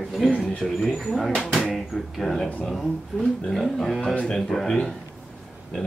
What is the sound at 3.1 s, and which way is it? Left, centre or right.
Speech, centre.